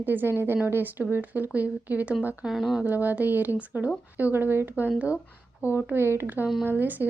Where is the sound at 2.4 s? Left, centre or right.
Centre.